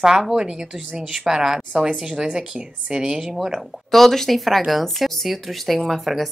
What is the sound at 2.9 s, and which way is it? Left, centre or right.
Speech, centre.